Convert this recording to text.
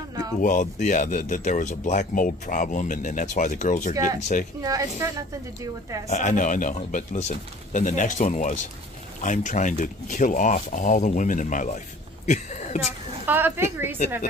No. Well, yeah, that there was a black mold problem, and that's why the girls are getting sick. No, it's got nothing to do with that. I know, but listen. Then the next one was, I'm trying to kill off all the women in my life. No, a big reason of